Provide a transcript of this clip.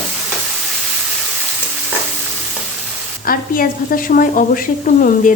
আর পেঁয়াজ ভাজার সময় অবশ্যই একটু নুন দিয়ে